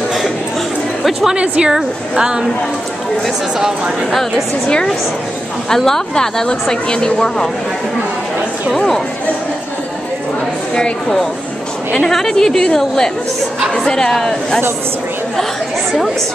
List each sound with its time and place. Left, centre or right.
1.2 s a woman's voice: centre
4.6 s a woman's voice: centre
8.7 s a woman's voice: centre
10.8 s a woman's voice: centre